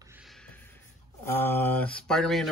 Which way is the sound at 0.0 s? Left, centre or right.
Centre.